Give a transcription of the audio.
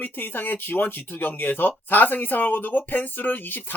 이상의 G1, G2 경기에서 4승 이상을 거두고 팬수를 24